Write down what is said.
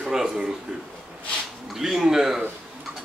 Фраза, так сказать, длинная.